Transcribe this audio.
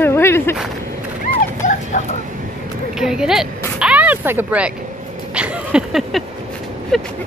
Wait a second. Can I get it? Ah, it's like a brick.